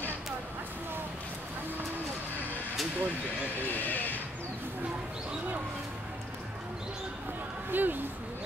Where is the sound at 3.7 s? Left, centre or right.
Left.